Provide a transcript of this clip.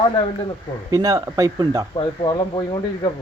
ആ ലെവലിൽ നിൽക്കുള്ളൂ. പിന്നെ പൈപ്പ് ഉണ്ടോ? വെള്ളം പോയിക്കൊണ്ടിരിക്കുക.